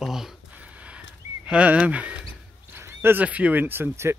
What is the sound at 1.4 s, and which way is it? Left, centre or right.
Speech, centre.